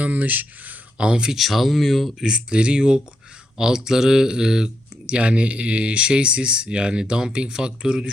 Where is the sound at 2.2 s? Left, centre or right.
Centre.